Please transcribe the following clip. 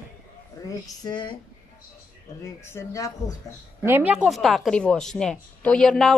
Ρίξε, ρίξε μια χούφτα. Ναι, μια κοφτά ακριβώς, ναι. Το γυρνάω.